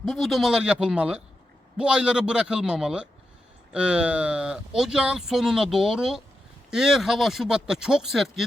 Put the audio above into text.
Bu budamalar yapılmalı. Bu aylara bırakılmamalı. Ocağın sonuna doğru eğer hava Şubat'ta çok sert